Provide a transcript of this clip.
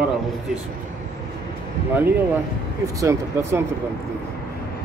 Вот здесь вот налево и в центр, до центра там.